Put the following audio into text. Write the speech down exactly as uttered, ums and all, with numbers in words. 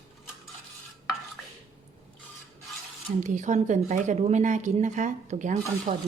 น้ำที่ข้นเกินไปก็ดูไม่น่ากินนะคะทุกอย่างต้องพอดี